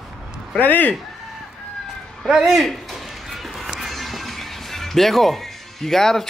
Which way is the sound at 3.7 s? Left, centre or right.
Centre.